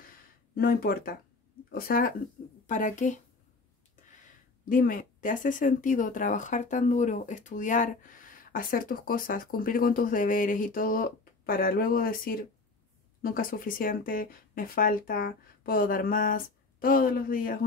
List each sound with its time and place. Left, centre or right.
0.6 s speech: left
4.2 s speech: left